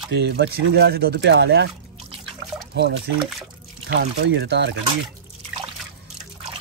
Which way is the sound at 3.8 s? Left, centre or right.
Right.